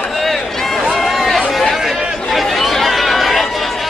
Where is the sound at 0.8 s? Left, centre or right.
Centre.